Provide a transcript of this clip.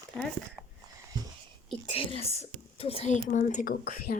Tak. I teraz tutaj jak mam tego kwiatka.